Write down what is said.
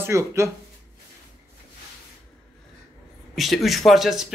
Yoktu. İşte 3 parça.